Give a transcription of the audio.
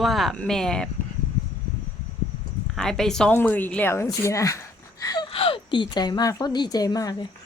ว่าแม่หายไป2 มื้ออีกแล้วจังซี่นะ ดีใจมากเขาดีใจมากเลย